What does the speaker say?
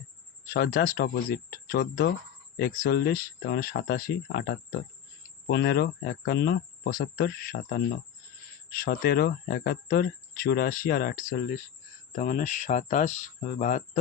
Just opposite, 14 41, তার মানে 87 78, 15 51 75 57, 17 71 84 আর 48, তার মানে 27 72।